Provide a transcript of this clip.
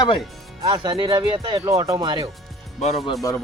ભાઈ? આ શનિ રવિ હતો એટલો ઓટો માર્યો. બરોબર.